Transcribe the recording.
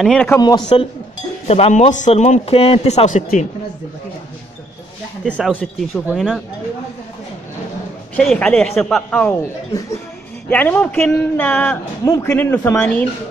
يعني هنا كم موصل؟ طبعا موصل ممكن 69. 69. شوفوا هنا، شيك عليه حسين طال، أو يعني ممكن انه 80.